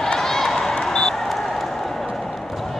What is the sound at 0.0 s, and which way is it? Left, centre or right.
Basketball bounce, centre.